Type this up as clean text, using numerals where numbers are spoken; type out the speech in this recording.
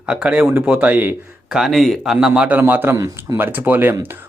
అక్కడే ఉండిపోతాయి. కానీ అన్న మాటలు మాత్రం మర్చిపోలేం.